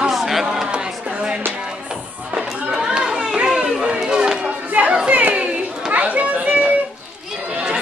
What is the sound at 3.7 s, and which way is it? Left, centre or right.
Run, centre.